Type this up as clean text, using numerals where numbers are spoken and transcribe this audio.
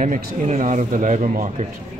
In and out of the labor market.